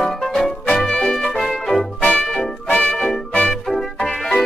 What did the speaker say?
(no speech)